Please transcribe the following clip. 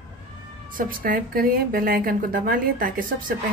Subscribe करिए, bell icon को दबा लिए ताकि सबसे पहले।